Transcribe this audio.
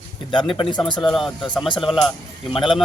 ఈ ధరణి పెండింగ్ సమస్యల వల్ల ఈ మండలం.